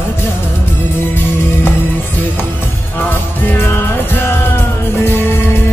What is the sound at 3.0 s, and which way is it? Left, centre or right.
Music, left.